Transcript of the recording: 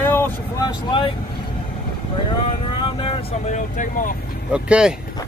Your flashlight. Bring her on around there, somebody will take them off. Okay.